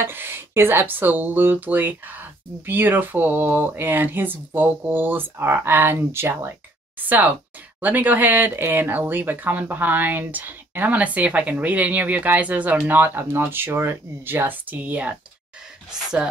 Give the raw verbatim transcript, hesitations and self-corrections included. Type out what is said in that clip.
He's absolutely beautiful and his vocals are angelic. So let me go ahead and leave a comment behind, and I'm gonna see if I can read any of your guys's or not. I'm not sure just yet. So.